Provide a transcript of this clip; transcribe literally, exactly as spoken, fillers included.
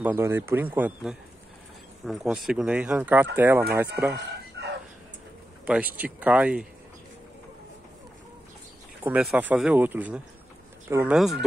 Abandonei por enquanto, né? Não consigo nem arrancar a tela mais pra, pra esticar e começar a fazer outros, né? Pelo menos